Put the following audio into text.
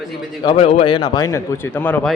હવે એના ભાઈને જ પૂછી, તમારો ભાઈ.